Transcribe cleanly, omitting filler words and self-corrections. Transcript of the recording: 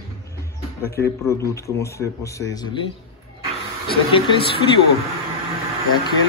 Daquele produto que eu mostrei pra vocês ali. Isso aqui é que ele esfriou. É aquele.